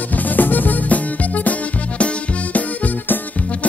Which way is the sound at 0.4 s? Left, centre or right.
Left.